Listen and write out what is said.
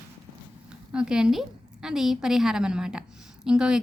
Okay అండి, అది పరిహారం అనమాట. ఇంకో.